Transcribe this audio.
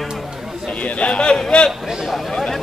Bien, bien.